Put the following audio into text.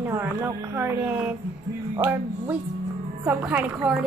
Or a milk carton, or at least some kind of carton.